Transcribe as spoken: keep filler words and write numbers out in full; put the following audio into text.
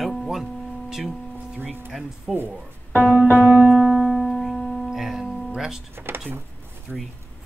Note one, two, three, and four. Three, and rest, two, three,